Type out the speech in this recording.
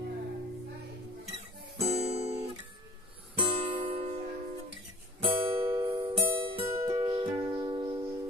(no speech)